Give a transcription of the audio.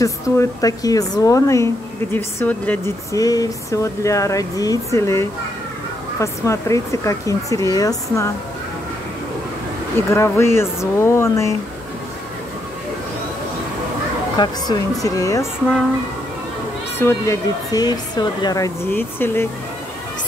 Существуют такие зоны, где все для детей, все для родителей. Посмотрите, как интересно. Игровые зоны. Как все интересно. Все для детей, все для родителей.